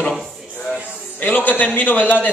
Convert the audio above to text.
Es lo que termino, ¿verdad? De